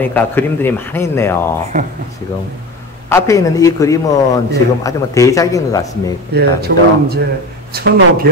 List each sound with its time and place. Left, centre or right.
0.0 s a man's voice: centre
3.1 s a man's voice: centre
6.3 s speech: right